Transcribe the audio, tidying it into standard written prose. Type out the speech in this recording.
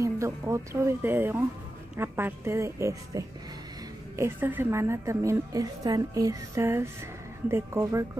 Otro video aparte de este. Esta semana también están estas de CoverGirl.